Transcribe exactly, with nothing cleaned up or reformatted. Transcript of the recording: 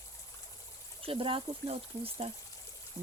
Żebraków na odpustach.